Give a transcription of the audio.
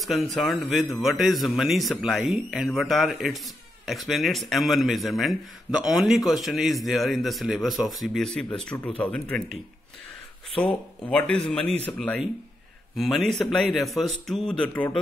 Concerned with what is money supply and what are its, explain its M1 measurement. The only question is there in the syllabus of CBSE +2 2020. So what is money supply? Money supply refers to the total